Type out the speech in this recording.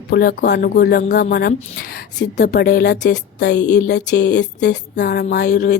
మార్పులకు అనుకూలంగా మనం సిద్ధపడేలా చేస్తాయి. ఇలా చేస్తే స్నానం ఆయుర్వేద.